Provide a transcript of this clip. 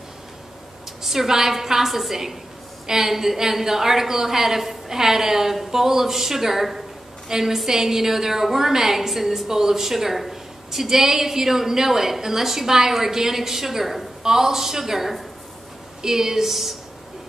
Survive processing. And the article had a bowl of sugar and was saying, you know, there are worm eggs in this bowl of sugar. Today, if you don't know it, unless you buy organic sugar, all sugar is